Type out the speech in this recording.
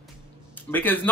Because